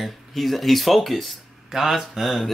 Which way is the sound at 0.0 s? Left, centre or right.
Centre.